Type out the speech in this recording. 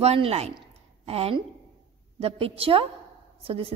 One line. And the picture, so this